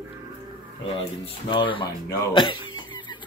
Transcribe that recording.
Oh, I can smell it in my nose.